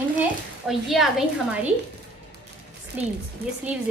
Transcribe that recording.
है। और ये आ गई हमारी स्लीव्स, ये स्लीव्स।